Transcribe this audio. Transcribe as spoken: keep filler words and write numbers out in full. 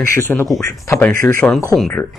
世轩的故事。他本是受人控制。